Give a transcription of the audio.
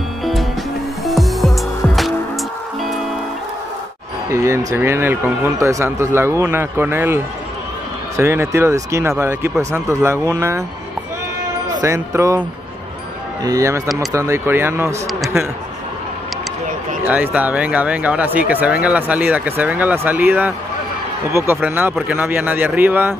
Y bien, se viene el conjunto de Santos Laguna con él. Se viene tiro de esquina para el equipo de Santos Laguna. Centro. Y ya me están mostrando ahí coreanos. Ahí está, venga, venga, ahora sí, que se venga la salida, que se venga la salida. Un poco frenado porque no había nadie arriba.